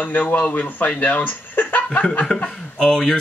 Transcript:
Noel will find out. Oh, you're